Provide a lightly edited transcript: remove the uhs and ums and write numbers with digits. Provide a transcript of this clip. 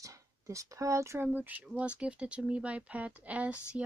This pearl trim, which was gifted to me by Pat, as he